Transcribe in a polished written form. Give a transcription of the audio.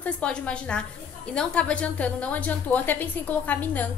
Vocês podem imaginar. E não tava adiantando, não adiantou. Até pensei em colocar Minanto.